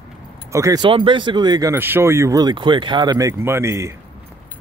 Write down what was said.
Okay, so I'm basically gonna show you really quick how to make money.